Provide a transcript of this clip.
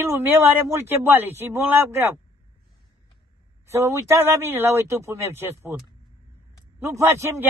Copilul meu are multe boale și e bolnav grav. Să vă uitați la mine, la YouTube-ul meu ce spun. Nu facem de